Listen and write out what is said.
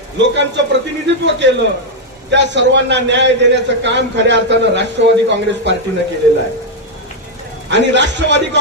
लोकांचं प्रतिनिधित्व केलं, त्या सर्वांना न्याय देण्याचं काम खऱ्या अर्थानं राष्ट्रवादी काँग्रेस पार्टीनं केलेलं आहे. आणि राष्ट्रवादी.